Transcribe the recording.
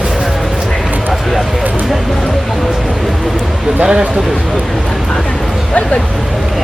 Well, good.